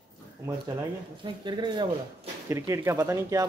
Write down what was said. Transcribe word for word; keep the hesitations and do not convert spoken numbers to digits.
उमर चला गया। उसने क्रिकेट क्या बोला? क्रिकेट का पता नहीं क्या।